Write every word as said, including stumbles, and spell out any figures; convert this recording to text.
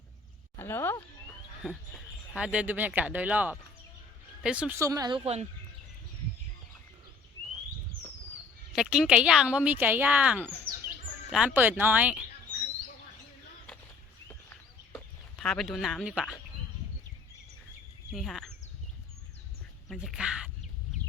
ฮัลโหล พาเดินดูบรรยากาศโดยรอบ เป็นซุ้มๆนะทุกคน อยากกินไก่ย่างว่ามีไก่ย่าง ร้านเปิดน้อย พาไปดูน้ำดีกว่า นี่ค่ะ บรรยากาศ